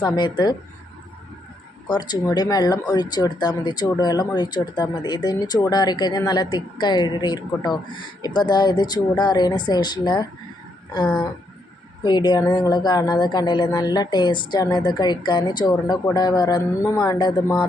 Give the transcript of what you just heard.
സമയത്ത് കുറച്ചും കൂടി വെള്ളം ഒഴിച്ചു കൊടുത്താൽ മതി, ചൂടുവെള്ളം ഒഴിച്ചു കൊടുത്താൽ മതി. ഇതിനി ചൂടാറിക്കഴിഞ്ഞാൽ നല്ല തിക്കായിരിക്കും കേട്ടോ. ഇപ്പോൾ അതാ ഇത് ചൂടാറിയതിന് ശേഷമുള്ള വീഡിയോ ആണ് നിങ്ങൾ കാണാതെ കണ്ടില്ലേ. നല്ല ടേസ്റ്റാണ് ഇത് കഴിക്കാൻ. ചോറിന്റെ കൂടെ വേറെ ഒന്നും വേണ്ട, ഇത് മാത്രം.